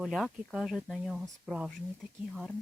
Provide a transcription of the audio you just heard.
Поляки кажуть на нього справжній такий гарний.